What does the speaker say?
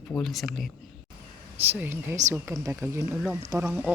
Lang saglit. So ayun guys, welcome back again. Ulo, parang.